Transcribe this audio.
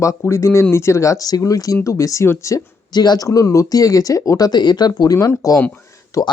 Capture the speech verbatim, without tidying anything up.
বা কুড়ি দিনের নিচের গাছ, সেগুলোই কিন্তু বেশি হচ্ছে। যে গাছগুলো লতিয়ে গেছে ওটাতে এটার পরিমাণ কম। তো।